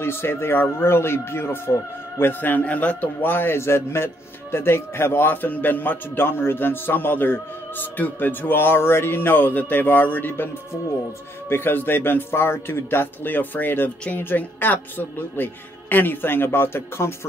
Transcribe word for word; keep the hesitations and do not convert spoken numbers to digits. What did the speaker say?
Say they are really beautiful within, and let the wise admit that they have often been much dumber than some other stupids who already know that they've already been fools because they've been far too deathly afraid of changing absolutely anything about the comfort.